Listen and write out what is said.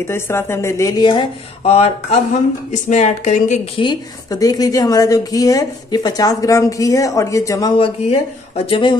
तो इस तरह से हमने ले लिया है और अब हम इसमें ऐड करेंगे घी। तो देख लीजिए हमारा जो घी है ये 50 ग्राम घी है और ये जमा हुआ घी है और जमे।